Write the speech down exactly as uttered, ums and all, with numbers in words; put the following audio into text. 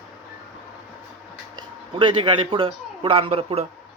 पुढे येते गाडी, पुढं पुढं आण बरं पुढं.